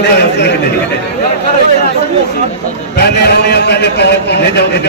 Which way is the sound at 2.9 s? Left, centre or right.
Left.